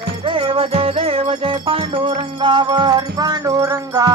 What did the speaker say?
जय देव जय देव जय पांडुरंगा Hari पांडुरंगा.